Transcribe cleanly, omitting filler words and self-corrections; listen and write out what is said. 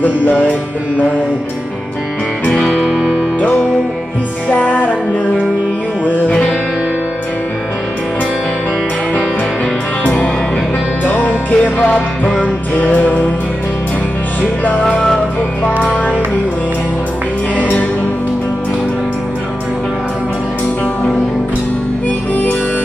The light, the light. Don't be sad, I know you will. Don't give up until true love will find you in the end.